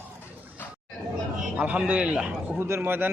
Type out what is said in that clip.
আলহামদুলিল্লাহ, উহুদের ময়দানে।